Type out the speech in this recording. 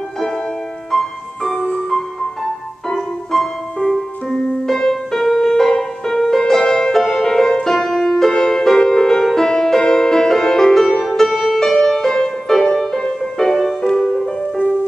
(no speech)